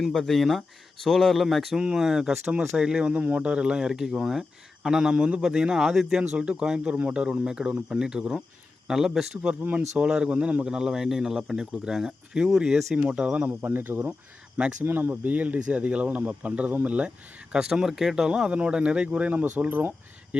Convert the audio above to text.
பார்த்தீங்கன்னா சோலாரில் maximum customer சைட்லேயே வந்து மோட்டார் எல்லாம் இறக்கிக்குவாங்க. ஆனால் நம்ம வந்து பார்த்திங்கன்னா ஆதித்யான்னு சொல்லிட்டு கோயம்புத்தூர் மோட்டார் ஒன்று மேக்கட் ஒன்று பண்ணிகிட்ருக்குறோம். நல்ல பெஸ்ட்டு பர்ஃபார்மன்ஸ் சோலாருக்கு வந்து நமக்கு நல்ல வைண்டிங் நல்லா பண்ணி கொடுக்குறாங்க. Pure AC motor தான் நம்ம பண்ணிகிட்ருக்குறோம். மேக்ஸிமம் நம்ம பிஎல்டிசி அதிக அளவில் நம்ம பண்ணுறதும் இல்லை. கஸ்டமர் கேட்டாலும் அதனோட நிறை குறை நம்ம சொல்கிறோம்.